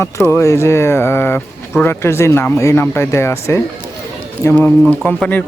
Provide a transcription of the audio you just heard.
মাত্র এই যে প্রোডাক্টের যে নাম, এই নামটাই দেয়া আছে এবং কোম্পানির।